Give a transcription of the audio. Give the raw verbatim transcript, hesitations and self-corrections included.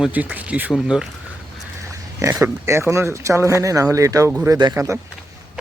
মসজিদ কি সুন্দর। এখন এখনো চালু হয় নাই, না হলে এটাও ঘুরে দেখাতাম।